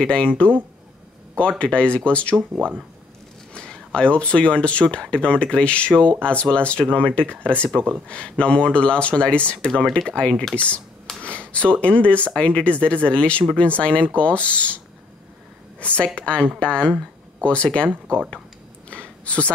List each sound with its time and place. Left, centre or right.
0.0 s speech: left
1.6 s speech: left
3.5 s speech: centre
11.2 s a sound: left
11.8 s speech: left
15.8 s speech: left
18.9 s a sound: left